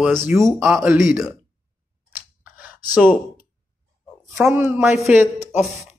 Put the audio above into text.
You are a leader. So from my faith of